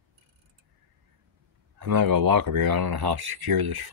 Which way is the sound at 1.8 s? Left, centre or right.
Right.